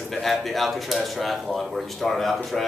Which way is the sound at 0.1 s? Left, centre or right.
Centre.